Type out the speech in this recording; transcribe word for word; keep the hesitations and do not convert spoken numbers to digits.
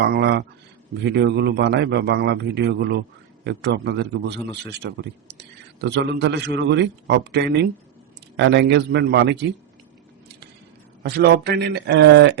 বাংলা ভিডিওগুলো বানাই বা বাংলা ভিডিওগুলো একটু আপনাদেরকে বোঝানোর চেষ্টা করি। তো চলুন তাহলে শুরু করি। Obtaining an engagement মানে কি? আসলে অবটেইনিং।